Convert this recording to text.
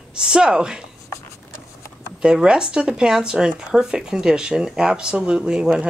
So the rest of the pants are in perfect condition, absolutely 100.